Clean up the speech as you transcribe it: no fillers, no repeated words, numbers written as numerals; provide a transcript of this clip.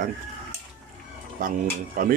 Pang pamilya.